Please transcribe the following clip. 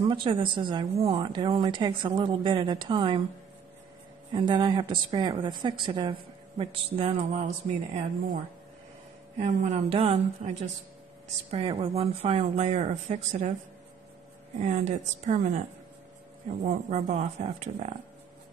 Much of this as I want. It only takes a little bit at a time, and then I have to spray it with a fixative, which then allows me to add more. And when I'm done, I just spray it with one final layer of fixative, and it's permanent. It won't rub off after that.